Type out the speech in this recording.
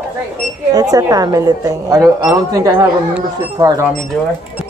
It's a family thing. I don't think I have a membership card on me, do I?